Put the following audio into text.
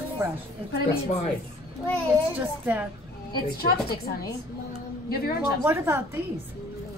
Fresh. That's But I mean, fine. It's just that. It's chopsticks, honey. You have your own chopsticks. Well, what about these?